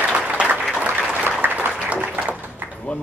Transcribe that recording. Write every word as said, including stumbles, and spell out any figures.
And one